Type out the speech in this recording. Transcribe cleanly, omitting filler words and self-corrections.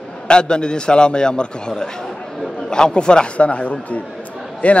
Aad baan idin salaamayaa. Marka hore waxaan ku faraxsanahay runtii.